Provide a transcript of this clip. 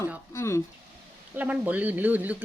แล้วมันบ่ลื่นๆ